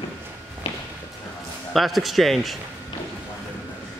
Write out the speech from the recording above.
Last exchange.